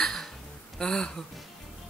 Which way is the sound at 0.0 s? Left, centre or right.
Centre.